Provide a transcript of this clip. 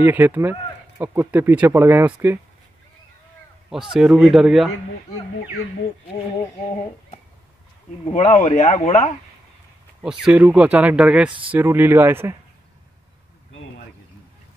ये खेत में, और कुत्ते पीछे पड़ गए हैं उसके, और शेरू भी डर गया। एक वो घोड़ा हो रहा घोड़ा। और शेरू को अचानक डर गए, शेरू लील गाय से।